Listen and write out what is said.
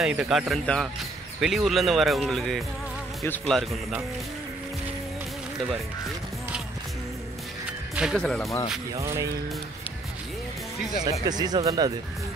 இதை காட்டுறேன்னு தான், வெளியூர்லேருந்து வர உங்களுக்கு யூஸ்ஃபுல்லாக இருக்குன்னு தான். இதை பாருங்க, சர்க்கஸ் விளையாடலாமா? யானை சர்க்கஸ் சீசா தான்டா அது.